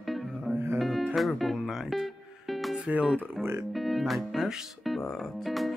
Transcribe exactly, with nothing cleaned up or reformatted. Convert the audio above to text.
I had a terrible night filled with nightmares, but